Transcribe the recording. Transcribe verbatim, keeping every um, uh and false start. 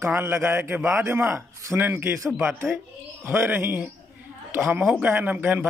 कान लगाए के बाद में सुनन के सब बातें हो रही हैं। तो हम कहन हम कहन।